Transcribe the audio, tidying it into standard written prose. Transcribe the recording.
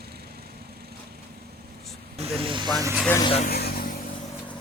મંદિરની પાન સેન્ટર.